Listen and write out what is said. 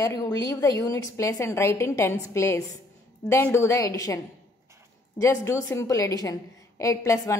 You leave the units place and write in tens place. Then do the addition. Just do simple addition. 8 plus 1.